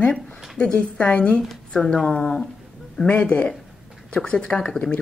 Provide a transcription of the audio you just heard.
ね。で、実際にその目で直接感覚で見る。